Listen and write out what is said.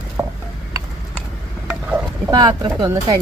ഈ പാത്രമൊക്കെ ഒന്ന്.